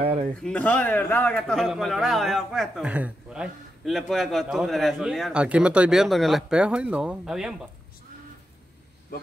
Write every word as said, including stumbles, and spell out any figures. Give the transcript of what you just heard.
No, de verdad, que todo colorado ya puesto. Por ahí. Le ponga costumbre de solear. Aquí me estoy viendo en el espejo y no. Está bien, va.